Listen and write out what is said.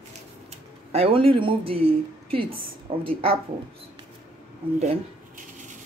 I only remove the pits of the apples and then.